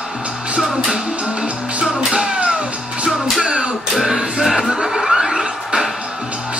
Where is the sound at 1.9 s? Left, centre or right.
Right.